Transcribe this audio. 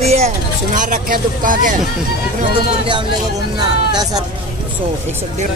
है सुनार रखे दुक्का के तो खुले हम लेके घूमना 10 100 100।